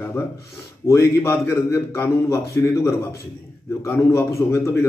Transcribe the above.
था, वो एक ही बात कर रहे थे, जब कानून वापसी नहीं तो घर वापसी नहीं, जब कानून वापस होंगे तभी।